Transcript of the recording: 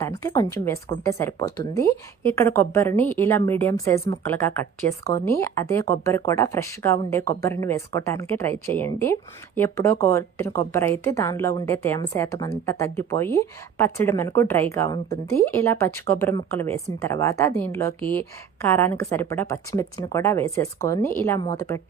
కొంచెం వేసుకుంటే సరిపోతుంది. ఇక్కడ కొబ్బరిని ఇలా మీడియం సైజ్ ముక్కలుగా కట్ చేసుకొని అదే కొబ్బరి కూడా ఫ్రెష్గా ఉండే కొబ్బరిని వేసుకోవటానికి ట్రై చేయండి. ఎప్పుడో కొట్టిన కొబ్బరి అయితే దానిలో ఉండే తేమ శాతం అంతా తగ్గిపోయి పచ్చడి మనకు డ్రైగా ఉంటుంది. ఇలా పచ్చి కొబ్బరి ముక్కలు వేసిన తర్వాత దీనిలోకి కారానికి సరిపడా పచ్చిమిర్చిని కూడా వేసేసుకొని ఇలా మూత పెట్టి.